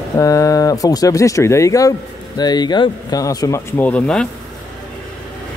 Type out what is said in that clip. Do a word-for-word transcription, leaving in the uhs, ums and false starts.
Uh, full service history. There you go. There you go. Can't ask for much more than that.